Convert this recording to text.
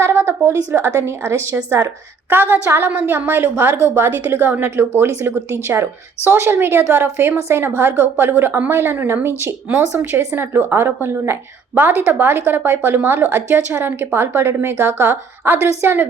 తర్వాత పోలీసులు అతన్ని అరెస్ట్ చేశారు. కాగా చాలా మంది అమ్మాయిలు భార్గవ్ బాధితులుగా ఉన్నట్లు పోలీసులు గుర్తించారు. సోషల్ మీడియా ద్వారా ఫేమస్ అయిన భార్గవ్ పలువురు అమ్మాయిలను నమ్మించి మోసం చేసినట్లు ఆరోపణలున్నాయి. బాధిత బాలికలపై పలుమార్లు అత్యాచారానికి పాల్పడడమే గాక ఆ దృశ్యాలను